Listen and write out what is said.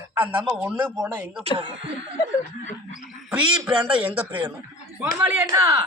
அந்த அம்மா ஒண்ணு போனா எங்க போகும்? பீ பேண்டா எங்க பேணும்? கோமாளி என்ன?